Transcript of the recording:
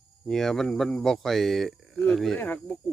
เหยื่อมันบ่ค่อย คือ อันนี้ ได้หักบ่กุ